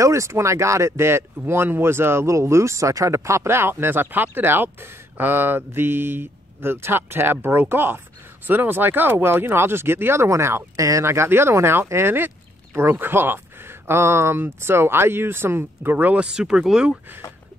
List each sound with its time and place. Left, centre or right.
0.0 s speech: right; by 17.0 s centre